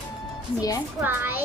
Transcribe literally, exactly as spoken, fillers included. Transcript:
Yeah. Subscribe.